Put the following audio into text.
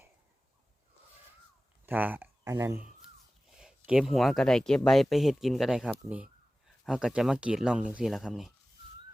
ถ้าอันนั้น เก็บหัวก็ได้เก็บใบไปเฮ็ดกินก็ได้ครับนี่ เราก็จะมากรีดร่องจังซี่แหละครับนี่